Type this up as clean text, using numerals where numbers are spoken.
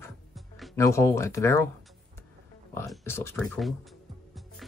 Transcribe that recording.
No hole at the barrel, but this looks pretty cool.